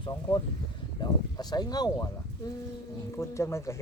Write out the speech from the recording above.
สองคน แล้วอาศัยเงาอะล่ะ พูดจังนั้นก็